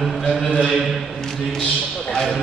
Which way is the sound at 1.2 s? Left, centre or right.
Centre.